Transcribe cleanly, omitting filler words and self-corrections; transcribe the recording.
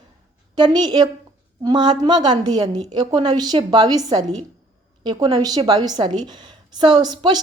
त्यांनी एक महात्मा गांधी यांनी 1922 साली स्पष्ट.